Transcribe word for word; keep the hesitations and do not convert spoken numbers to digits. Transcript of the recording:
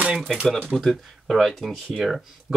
Name, I'm gonna put it right in here.